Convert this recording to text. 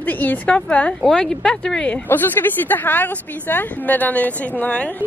Iskaffe og battery. Og så skal vi sitte her og spise med denne utsikten her.